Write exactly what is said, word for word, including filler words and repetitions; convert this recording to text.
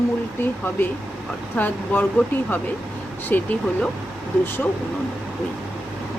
মূলটি হবে, অর্থাৎ বর্গটি হবে, সেটি হলো দুশো উননব্বই।